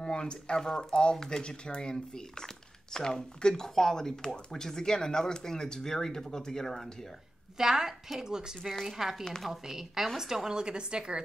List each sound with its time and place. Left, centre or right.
0.0 s speech: left; by 7.1 s centre
7.5 s a woman's voice: centre
8.8 s a woman's voice: centre
10.6 s a woman's voice: right